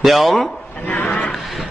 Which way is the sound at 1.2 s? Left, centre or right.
Centre.